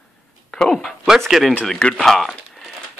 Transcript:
Cool. Let's get into the good part.